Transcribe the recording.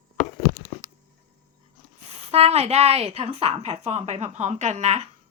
สร้างรายได้ทั้ง 3 แพลตฟอร์มไปพร้อมๆกันนะ